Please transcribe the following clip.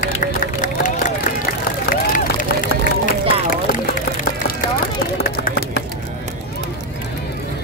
Trời ơi.